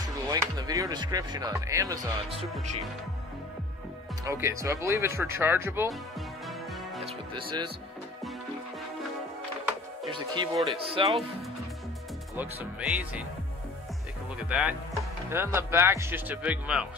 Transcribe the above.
Through the link in the video description on Amazon, super cheap. Okay, so I believe it's rechargeable. That's what this is. Here's the keyboard itself. Looks amazing. Take a look at that. And on the back's just a big mouse.